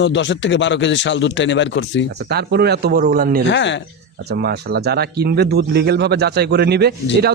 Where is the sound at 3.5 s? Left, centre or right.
Left.